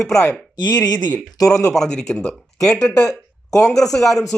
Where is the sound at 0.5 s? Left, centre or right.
Left.